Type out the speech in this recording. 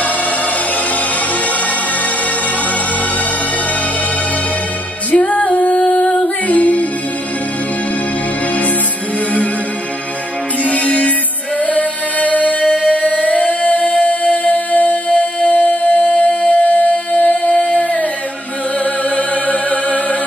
Dieu rit. Ceux qui s'aiment.